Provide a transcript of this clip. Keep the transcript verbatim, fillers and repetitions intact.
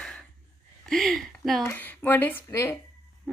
No. Body spray.